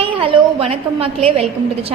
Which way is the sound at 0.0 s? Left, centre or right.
Right.